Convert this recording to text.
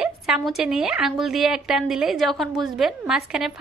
চামচে নিয়ে আঙ্গুল দিয়ে এক টান দিলেই যখন বুঝবেন মাঝখানে।